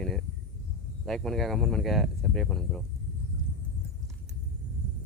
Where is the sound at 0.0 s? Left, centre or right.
Centre.